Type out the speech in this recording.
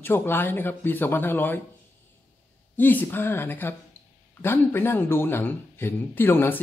โชคร้ายนะครับ ปี 2525 นะครับ ดันไปนั่งดูหนังเห็นที่โรงหนัง